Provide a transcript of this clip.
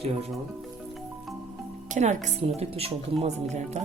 Diyorum. Kenar kısmına dökmüş olduğum malzemelerden.